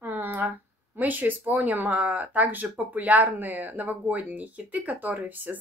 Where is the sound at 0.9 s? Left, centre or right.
Right.